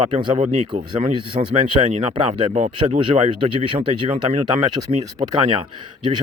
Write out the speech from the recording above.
Łapią zawodników. Zawodnicy są zmęczeni, naprawdę, bo przedłużyła już do 99 minuta meczu spotkania.